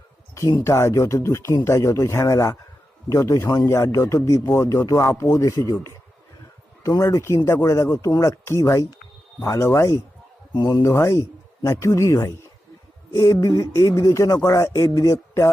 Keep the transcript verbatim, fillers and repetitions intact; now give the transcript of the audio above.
চিন্তা, যত দুশ্চিন্তা, যত ঝামেলা, যত ঝঞ্ঝাট, যত বিপদ, যত আপদ এসে জোটে। তোমরা একটু চিন্তা করে দেখো, তোমরা কি ভাই, ভালো ভাই, মন্দ ভাই, না চুদির ভাই? এই এই বিবেচনা করা, এই বিবেকটা।